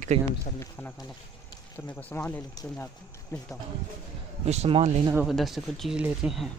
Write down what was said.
सब ने खाना खाना, तो मेरे को सामान ले लूँ, फिर मैं आपको मिलता हूँ। इस सामान लेना तो इधर से कुछ चीज़ लेते हैं।